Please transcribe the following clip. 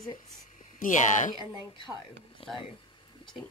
It's I and then co, so you'd think.